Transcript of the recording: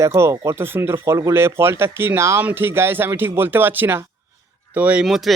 দেখো কত সুন্দর ফলগুলো। এই ফলটা কি নাম ঠিক গাইস আমি ঠিক বলতে পারছি না। তো এই মুহূর্তে।